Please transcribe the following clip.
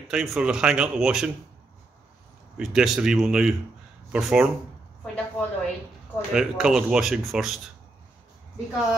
Time for the hang up the washing, which Desiree will now perform. For the colored Coloured washing first. Because